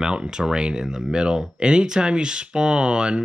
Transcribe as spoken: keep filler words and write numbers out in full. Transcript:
Mountain terrain in the middle. Anytime you spawn